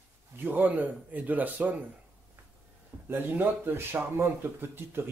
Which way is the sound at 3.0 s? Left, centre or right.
Right.